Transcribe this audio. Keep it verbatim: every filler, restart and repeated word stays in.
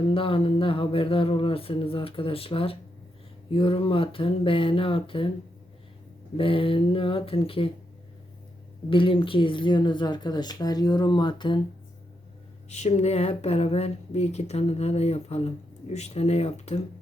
Anında haberdar olarsınız arkadaşlar. Yorum atın, beğeni atın. Beğeni atın ki bilim ki izliyorsunuz arkadaşlar. Yorum atın. Şimdi hep beraber bir iki tane daha da yapalım. Üç tane yaptım.